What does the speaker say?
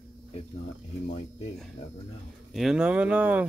If not, he might be. Never know. You never know.